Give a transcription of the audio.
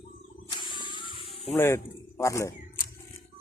ผมเลยวัดเลย